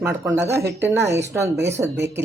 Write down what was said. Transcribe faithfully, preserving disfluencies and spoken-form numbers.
ಮಾಡಿಕೊಂಡಾಗ ಹಿಟ್ಟನ್ನು ಇಷ್ಟೊಂದು ಬೇಯಿಸೋದು ಬೇಕಿಲ್ಲ.